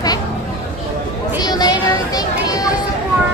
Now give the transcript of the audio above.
Okay. See you later. Thank you.